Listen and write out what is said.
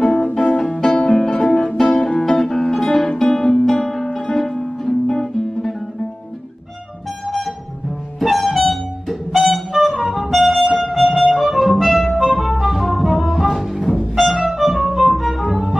(no speech)